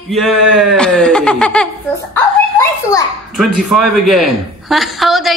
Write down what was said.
Yay! Oh, my bracelet. 25 again. How old are